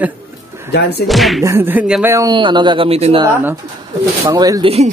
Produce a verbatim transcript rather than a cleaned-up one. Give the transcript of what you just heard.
Johnson yan. Yan ba yung ano gagamitin na ano? Pang welding.